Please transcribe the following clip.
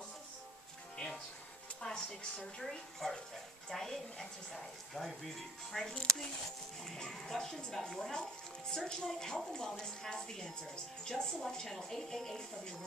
Cancer. Plastic surgery. Heart attack. Diet and exercise. Diabetes. Pregnancy. Questions about your health? Searchlight Health and Wellness has the answers. Just select channel 888 from your